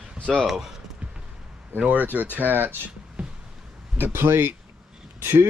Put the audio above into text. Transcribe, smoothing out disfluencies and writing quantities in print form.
So, in order to attach the plate to